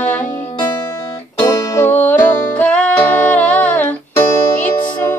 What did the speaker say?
心からいつ。